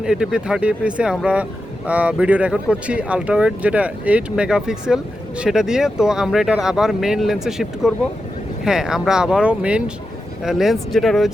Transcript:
1080p 30 FPS আমরা video record করছি ultrawide যেটা 8 মেগাপিক্সেল সেটা দিয়ে। তো আমরা এটার আবার মেইন লেন্সে শিফট করব। হ্যাঁ, আমরা আবারও মেইন লেন্স যেটা রয়েছে।